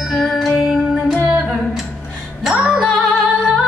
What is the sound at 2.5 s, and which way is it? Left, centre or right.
Music, centre.